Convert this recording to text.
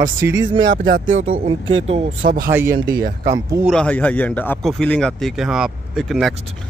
Mercedes में आप जाते हो तो उनके तो सब हाई एंड ही है काम, पूरा हाई एंड। आपको फीलिंग आती है कि हाँ आप एक नेक्स्ट।